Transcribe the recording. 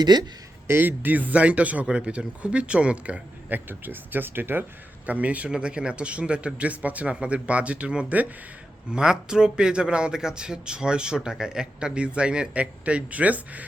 এই ডিজাইনটা সহকারে পেয়ে যাবেন। খুবই চমৎকার একটা ড্রেস। জাস্ট এটার কম্বিনেশনটা দেখেন, এত সুন্দর একটা ড্রেস পাচ্ছেন আপনাদের বাজেটের মধ্যে, মাত্র পেয়ে যাবেন আমাদের কাছে 600 টাকায়। একটা ডিজাইনের একটাই ড্রেস।